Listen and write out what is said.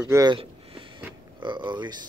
Good. Uh-oh, he's